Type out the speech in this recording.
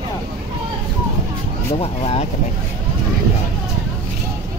Đúng rồi, và chụp đây.